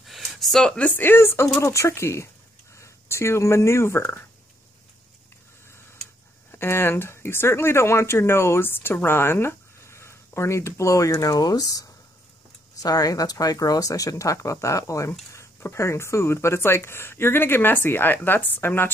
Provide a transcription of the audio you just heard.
So this is a little tricky to maneuver. And you certainly don't want your nose to run or need to blow your nose. Sorry, that's probably gross. I shouldn't talk about that while I'm preparing food, but it's like, you're gonna get messy. I'm not